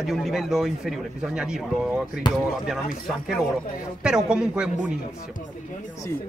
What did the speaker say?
Di un livello inferiore, bisogna dirlo, credo lo abbiano ammesso anche loro, però comunque è un buon inizio. Sì.